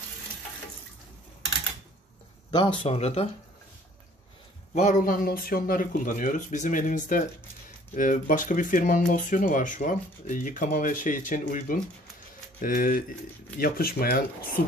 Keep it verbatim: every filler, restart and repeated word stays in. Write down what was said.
Daha sonra da var olan losyonları kullanıyoruz. Bizim elimizde başka bir firmanın losyonu var şu an. Yıkama ve şey için uygun, yapışmayan, su